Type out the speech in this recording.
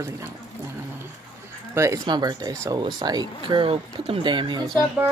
Really don't want them on. But it's my birthday, so it's like, girl, put them damn heels on.